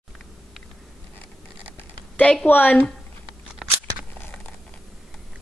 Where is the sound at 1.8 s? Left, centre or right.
Left.